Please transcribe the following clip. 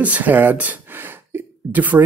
This head differentiates.